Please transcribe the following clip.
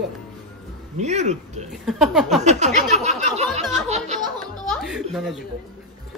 見えるって。本当は本当は 75。